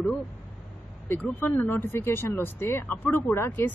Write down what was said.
Group 1 నోటిఫికేషన్లు వస్తే అప్పుడు కూడా.